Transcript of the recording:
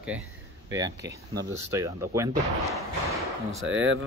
Que vean que no les estoy dando cuenta. Vamos a ver.